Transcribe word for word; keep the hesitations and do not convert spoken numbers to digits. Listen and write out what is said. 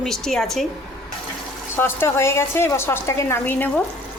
মিষ্টি আছেই। সসটা হয়ে গেছে, এবার সসটাকে নামিয়ে নেব।